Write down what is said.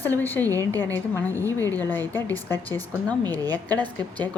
అసలు విషయం ఏంటి అనేది మనం ఈ వీడియోలో అయితే డిస్కస్ చేసుకుందాం. మీరు ఎక్కడ స్కిప్ చేయకుండా.